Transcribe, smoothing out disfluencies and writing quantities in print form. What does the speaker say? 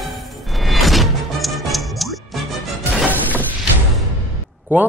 Quando